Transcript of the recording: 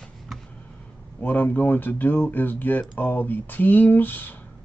What I'm going to do is get all the teams.